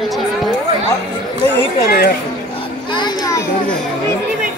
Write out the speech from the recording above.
नहीं, यहीं पे आना, यहाँ पे।